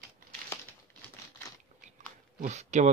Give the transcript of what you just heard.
उसके बाद।